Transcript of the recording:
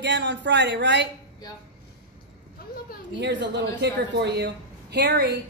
Again on Friday, right? Yeah. And here's a little kicker for you. Harry.